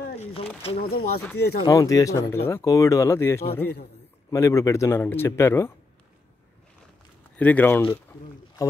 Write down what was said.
అవును, తీసేసినారంట కదా, కోవిడ్ వల్ల తీసేసినారు, మళ్ళీ ఇప్పుడు పెడుతున్నారంట చెప్పారు. ఇది గ్రౌండ్.